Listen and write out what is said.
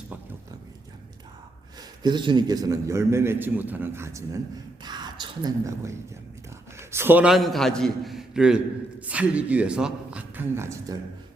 수밖에 없다고 얘기합니다. 그래서 주님께서는 열매 맺지 못하는 가지는 다 쳐낸다고 얘기합니다. 선한 가지를 살리기 위해서 악한 가지들.